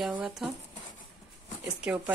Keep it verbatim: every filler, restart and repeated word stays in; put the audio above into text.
हुआ था। इसके ऊपर।